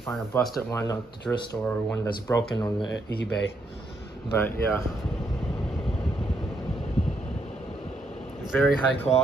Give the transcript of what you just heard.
Find a busted one at the thrift store or one that's broken on the eBay. But yeah, very high quality.